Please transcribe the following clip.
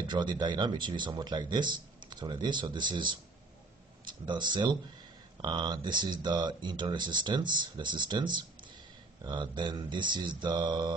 Draw the diagram, it should be somewhat like this, something like this. So this is the cell, this is the internal resistance, then this is the